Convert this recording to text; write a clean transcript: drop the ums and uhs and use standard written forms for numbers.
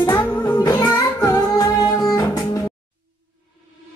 Đồng.